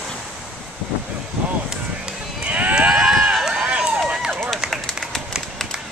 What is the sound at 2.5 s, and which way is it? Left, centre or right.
Clip-clop, right.